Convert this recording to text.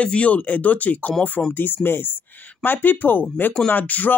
Yul Edochie comot from this mess. My people, make una drop.